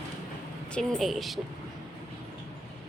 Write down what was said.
చిన్న చేసిన.